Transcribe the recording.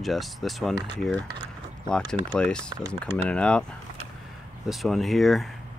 Just this one here, locked in place, doesn't come in and out. This one here.